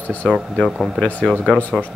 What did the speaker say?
Tiesiog dėl kompresijos garso.